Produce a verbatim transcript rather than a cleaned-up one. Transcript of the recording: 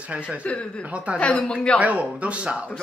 参赛者，对对对，然后大家大家都懵掉了。还有我们都傻，我就。